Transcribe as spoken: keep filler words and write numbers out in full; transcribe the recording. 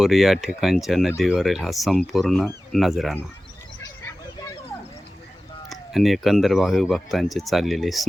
या ठिकाणच्या नदीवरील हा संपूर्ण नजराणा आणि एकंदर भाविक भक्तांचे चाललेले.